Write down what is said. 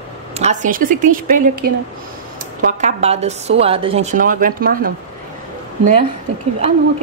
Assim, eu esqueci que tem espelho aqui, né? Tô acabada, suada, gente, não aguento mais não. Né? Tem que ver. Ah, não, aqui.